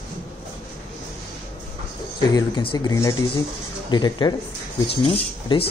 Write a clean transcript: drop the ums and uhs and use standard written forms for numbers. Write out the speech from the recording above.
So here we can see green light is detected, which means it is